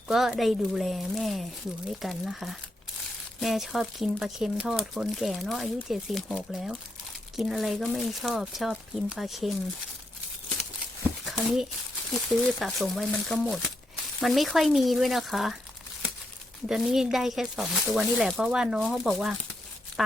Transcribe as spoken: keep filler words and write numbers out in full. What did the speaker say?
ก็ได้ดูแลแม่อยู่ด้วยกันนะคะ แม่ชอบกินปลาเค็มทอดคนแก่เนาะอายุเจ็ดสิบหกแล้ว กินอะไรก็ไม่ชอบชอบกินปลาเค็ม คราวนี้ที่ซื้อสะสมไว้มันก็หมด มันไม่ค่อยมีด้วยนะคะ ตอนนี้ได้แค่สองตัวนี่แหละเพราะว่าน้องเขาบอกว่า